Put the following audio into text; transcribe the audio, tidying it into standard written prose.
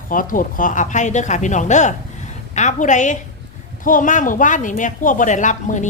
ขอโทษขออภัยเด้อค่ะพี่น้องเด้อ อาผู้ใด โทรมาเมื่อวานนี่แม่ครัวบ่ได้รับมื้อนี้